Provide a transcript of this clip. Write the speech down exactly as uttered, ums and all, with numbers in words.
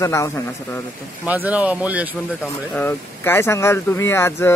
नाव सांगा सर्वप्रथम. माझं नाव अमोल यशवंत कांबळे. अ, काय सांगाल तुम्ही आज?